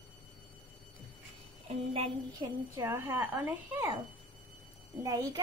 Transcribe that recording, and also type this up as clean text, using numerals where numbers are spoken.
And then you can draw her on a hill. And there you go.